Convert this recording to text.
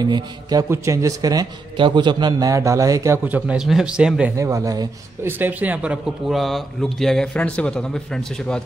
क्या कुछ चेंजेस करें, क्या कुछ अपना नया डाला है, क्या कुछ अपना इसमें सेम रहने वाला है। तो इस टाइप से यहाँ पर आपको पूरा लुक दिया गया है। फ्रंट से बताता हूँ, मैं फ्रंट से शुरुआत।